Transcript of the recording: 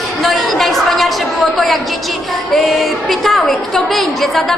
No i najwspanialsze było to, jak dzieci pytały, kto będzie, zadawały.